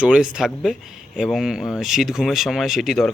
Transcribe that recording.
Storage থাকবে এবং শীত ঘুমের সময় সেটি দরকার।